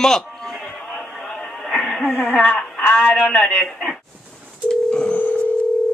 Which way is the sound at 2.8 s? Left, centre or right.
Left.